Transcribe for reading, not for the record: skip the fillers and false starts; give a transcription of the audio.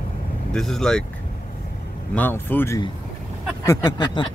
This is like Mount Fuji.